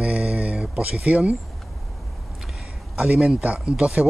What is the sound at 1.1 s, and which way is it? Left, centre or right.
Speech, right.